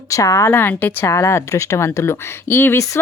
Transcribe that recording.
చాలా అంటే చాలా అదృష్టవంతులు. ఈ విశ్వ.